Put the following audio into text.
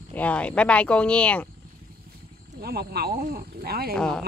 Rồi, bye bye cô nha. Nó một mẫu nói đi.